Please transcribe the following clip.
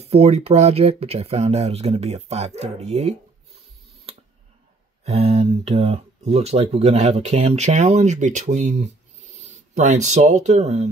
40 project, which I found out is going to be a 538. And looks like we're going to have a cam challenge between Brian Salter and